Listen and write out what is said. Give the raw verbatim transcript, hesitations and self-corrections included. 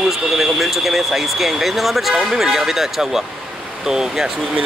तो मेरे को मिल चुके हैं मेरे साइज़ के। एंड गाइस मेरे को वहाँ पे डिस्काउंट भी मिल गया, अभी तो अच्छा हुआ। तो यार शूज़ मिल।